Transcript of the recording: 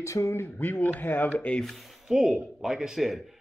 Tuned. We will have a full, like I said,